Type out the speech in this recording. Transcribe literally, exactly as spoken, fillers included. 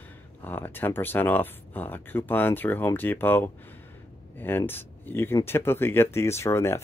Uh, ten percent off uh, coupon through Home Depot. And you can typically get these for in that